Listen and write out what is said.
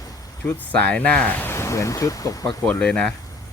ชุดสายหน้าเหมือนชุดตกปรากฏเลยนะ